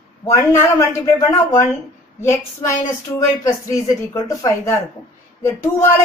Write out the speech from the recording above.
ஒன்னால மல்டிப்ளை பண்ணால் 1 x minus 2y plus 3z equal to 5 தான் இருக்கும். இந்த டூவால்.